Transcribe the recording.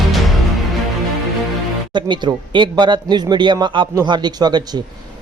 દર્શક મિત્રો, એક ભારત ન્યૂઝ મીડિયામાં આપનું હાર્દિક સ્વાગત છે.